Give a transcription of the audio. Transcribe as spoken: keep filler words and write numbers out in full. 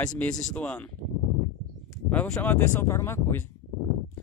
Meses do ano. Mas vou chamar a atenção para uma coisa.